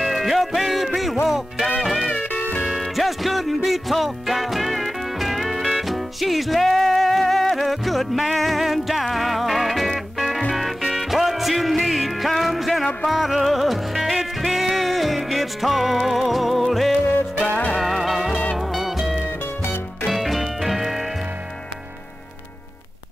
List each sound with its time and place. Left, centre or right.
0.0 s music: centre
18.3 s music: left
18.7 s music: centre